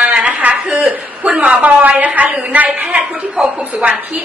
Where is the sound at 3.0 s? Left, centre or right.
Centre.